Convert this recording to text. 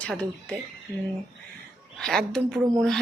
ছাদে উঠতে। একদম পুরো মনে হয়।